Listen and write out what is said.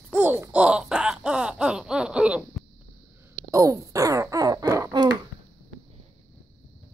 Oh.